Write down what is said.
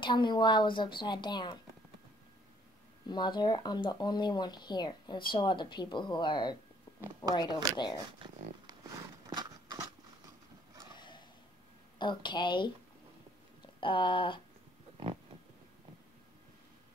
Tell me why I was upside down. Mother, I'm the only one here, and so are the people who are right over there. Okay.